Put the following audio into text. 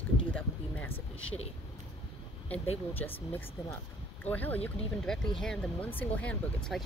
You could do that would be massively shitty. And they will just mix them up. Or hell, you could even directly hand them one single handbook. It's like,